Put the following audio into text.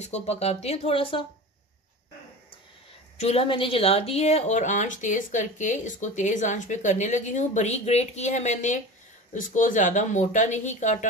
इसको पकाते हैं थोड़ा सा। चूल्हा मैंने जला दी है और आंच तेज़ करके इसको तेज़ आंच पे करने लगी हूँ। बारीक ग्रेट किया है मैंने, इसको ज़्यादा मोटा नहीं काटा।